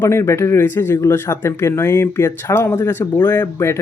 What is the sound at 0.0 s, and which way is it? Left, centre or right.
Speech, left.